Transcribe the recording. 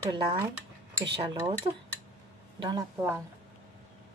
De l'ail, échalote dans la poêle.